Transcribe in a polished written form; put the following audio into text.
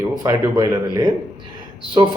ನೀವು fire tube ಬಾಯ್ಲರಲ್ಲಿ. So.